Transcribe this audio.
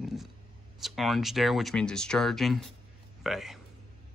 It's orange there, which means it's charging. If I